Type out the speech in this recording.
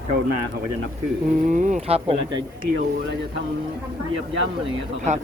ชาวนาเขาก็จะนับถือ อืมครับผม เวลาจะเกี่ยวเวลาจะทำเหยียบย่ำอะไรเงี้ยเขาก็ ครับ